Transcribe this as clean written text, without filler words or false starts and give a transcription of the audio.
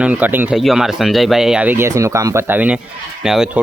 Cutting થઈ ગયું. અમારા સંજયભાઈ આવી ગયા છે એનું કામ પતાવીને. ને હવે થોડું.